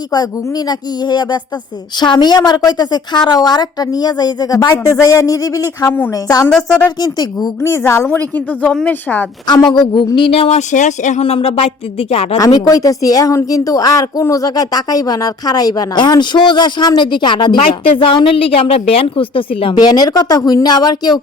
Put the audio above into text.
কি কয় ঘুগনি নাকি হেয়া ব্যস্ত আছে। স্বামী আমার কইতাছে খারাও আর একটা নিয়ে যাই এই জায়গা বাইতে যাইয়া নিরিবিলি খামুনে। চান্দাচরের কিন্তু ঘুগনি ঝালমুড়ি কিন্তু জম্মের স্বাদ। আমাগো ঘুগনি নেওয়া শেষ, এখন আমরা বাইতের দিকে আডা। আমি কইতাছি এখন কিন্তু আর কোন জায়গায় তাকাইবা না আর খাড়াইবা না, এখন সোজা সামনের দিকে আডা দিবা। বাইতে যাওনের লিগে আমরা ব্যান খুঁজতেছিলাম, ব্যানের কথা হইনা আবার কেউ।